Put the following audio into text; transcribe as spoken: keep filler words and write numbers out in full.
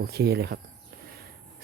เคเลยครับ